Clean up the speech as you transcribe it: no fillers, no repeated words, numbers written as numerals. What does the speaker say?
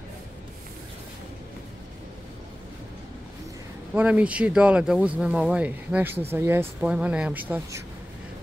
Moram ići dole da uzmem nešto za jest, pojma nemam šta ću.